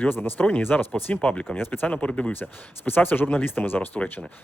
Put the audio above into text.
Серйозно настроєні, і зараз по всім паблікам я спеціально передивився, списався з журналістами зараз Туреччини.